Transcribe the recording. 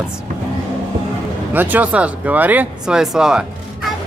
Ну чё, Саш, говори свои слова.